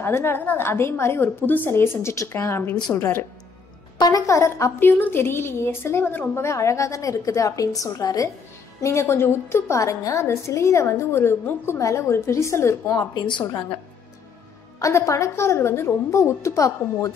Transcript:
அதனால தான் நான் அதே மாதிரி ஒரு புது சிலையை செஞ்சுட்டு இருக்கேன் அப்படின்னு சொல்றாரு. பணக்காரர் அப்படி ஒன்றும் தெரியலையே, சிலை வந்து ரொம்பவே அழகாக தானே இருக்குது அப்படின்னு சொல்றாரு. நீங்க கொஞ்சம் உத்து பாருங்க, அந்த சிலையில வந்து ஒரு மூக்கு மேல ஒரு விரிசல் இருக்கும் அப்படின்னு சொல்றாங்க. அந்த பணக்காரர் வந்து ரொம்ப உத்து பார்க்கும்போது